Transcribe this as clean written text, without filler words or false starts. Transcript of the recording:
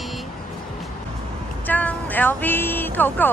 짠! LV go go!